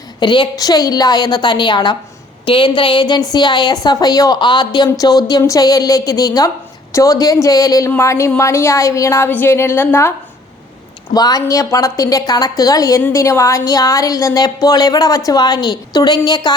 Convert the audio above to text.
രക്ഷയില്ല എന്ന് തന്നെയാണ്. കേന്ദ്ര ഏജൻസിയായ SFIO ആദ്യം ചോദ്യം ചെയ്യലിലേക്ക് നീങ്ങും. ചോദ്യം ചെയ്യലിൽ മണി മണിയായി വീണ വിജയനിൽ നിന്ന് വാങ്ങിയ പണത്തിന്റെ കണക്കുകൾ, എന്തിന് വാങ്ങി, ആരിൽ നിന്ന്, എപ്പോൾ, എവിടെ വച്ച് വാങ്ങി തുടങ്ങിയ.